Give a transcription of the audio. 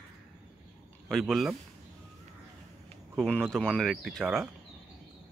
ওই বললাম, খুব উন্নত মানের একটি চারা।